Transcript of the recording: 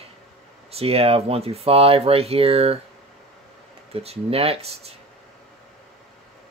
So you have 1 through 5 right here. Go to next.